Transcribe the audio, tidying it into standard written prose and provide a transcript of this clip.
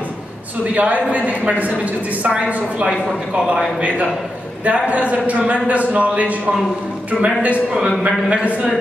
So the Ayurvedic medicine, which is the science of life, what they call Ayurveda, that has a tremendous knowledge on tremendous medicinal.